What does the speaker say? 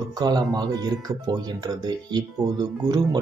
பொற்காலமாக இருக்கப் போகின்றது. இப்போது குரு.